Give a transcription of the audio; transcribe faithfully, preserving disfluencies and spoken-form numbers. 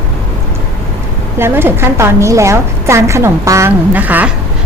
และเมื่อถึงขั้นตอนนี้แล้วจานขนมปังนะคะ